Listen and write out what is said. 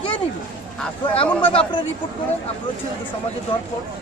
কে নিবে? তো এমনভাবে আপনারা রিপোর্ট করেন, আপনারা হচ্ছেন তো সমাজের দর্পণ।